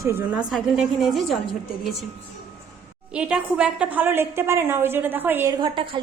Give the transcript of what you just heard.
সেই জন্য। আর সাইকেলটা এখানে যে জল ঝরতে দিয়েছি। এটা খুব একটা ভালো লিখতে পারে না, ওই জন্য দেখো এর ঘরটা খালি।